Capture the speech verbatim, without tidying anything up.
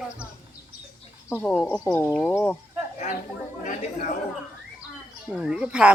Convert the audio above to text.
โอ้โห โอ้โห อืมจะพา